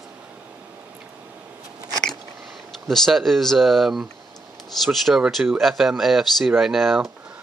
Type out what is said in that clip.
The set is switched over to FM AFC right now.